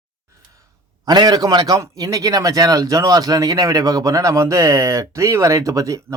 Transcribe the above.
அனைவருக்கும் வணக்கம். இன்றைக்கி நம்ம சேனல் ஜோனுவார்ஸில் இன்றைக்கி என்ன வீடியோ பார்க்க போனால், நம்ம வந்து ட்ரீ வரையறது பற்றி.